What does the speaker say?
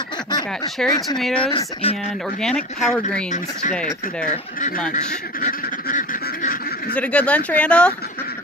We've got cherry tomatoes and organic power greens today for their lunch. Is it a good lunch, Randall?